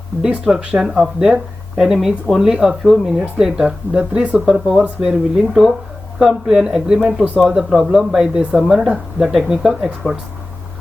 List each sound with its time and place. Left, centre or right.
0.5 s speech: centre
4.8 s speech: right
5.4 s speech: centre